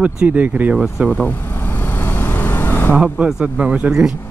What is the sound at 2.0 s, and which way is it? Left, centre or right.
Vehicle, left.